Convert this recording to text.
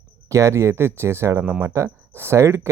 Carry అయితే చేశాడన్నమాట. Side.